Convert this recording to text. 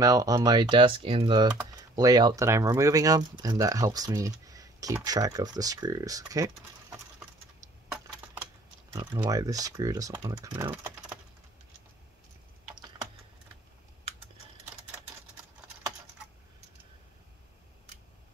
Out on my desk in the layout that I'm removing them, and that helps me keep track of the screws. Okay. I don't know why this screw doesn't want to come out.